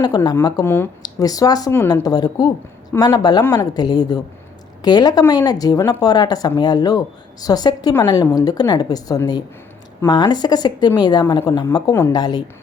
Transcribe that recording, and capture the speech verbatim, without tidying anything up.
మనకు నమ్మకము, విశ్వాసం ఉన్నంత వరకు మన బలం మనకు తెలియదు. కీలకమైన జీవన పోరాట సమయాల్లో స్వశక్తి మనల్ని ముందుకు నడిపిస్తుంది. మానసిక శక్తి మీద మనకు నమ్మకం ఉండాలి.